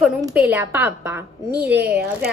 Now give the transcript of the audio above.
Con un pelapapa, ni idea, o sea.